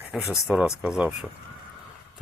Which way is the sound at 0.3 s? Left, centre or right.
Centre.